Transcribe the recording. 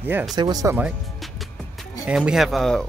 Yeah, say what's up, Mike. And we have